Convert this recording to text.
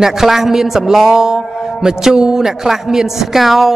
អ្នកខ្លះមានសម្លម្ជូរ អ្នកខ្លះមានស្ងោ។